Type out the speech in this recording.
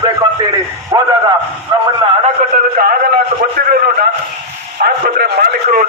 ಬೇಕು ಅಂತ ಹೇಳಿ ಹೋದಾಗ ನಮ್ಮನ್ನ ಹಣ ಕಟ್ಟೋದಕ್ಕೆ ಆಗಲ್ಲ ಅಂತ ಗೊತ್ತಿದ್ರು ಆಸ್ಪತ್ರೆ ಮಾಲೀಕರು.